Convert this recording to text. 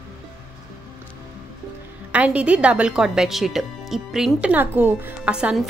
And ఇది double cot bedsheet. ఈ print నాకు ఆ సన్